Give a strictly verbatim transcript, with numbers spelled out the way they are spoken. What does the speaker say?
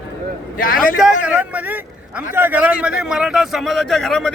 आमच्या घरांमध्ये आमच्या घरांमध्ये मराठा समाजाच्या घरामध्ये.